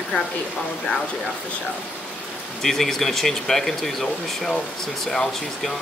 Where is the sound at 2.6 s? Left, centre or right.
Centre.